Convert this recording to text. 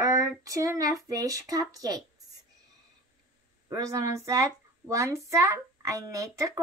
Are tuna fish cupcakes. Rosamond said, "Want some? I need the